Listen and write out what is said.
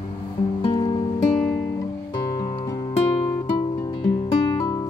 (no speech)